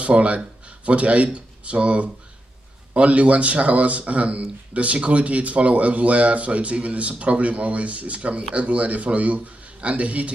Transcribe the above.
For like 48, so only one showers, and the security, it's follow everywhere, so it's even it's a problem always, it's coming everywhere, they follow you, and the heat.